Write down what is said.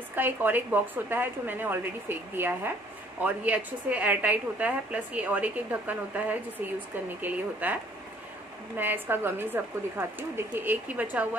इसका एक और एक बॉक्स होता है जो मैंने ऑलरेडी फेंक दिया है और ये अच्छे से एयर टाइट होता है। प्लस ये और एक ढक्कन होता है जिसे यूज़ करने के लिए होता है। मैं इसका गमीज़ आपको दिखाती हूँ। देखिए एक ही बचा हुआ।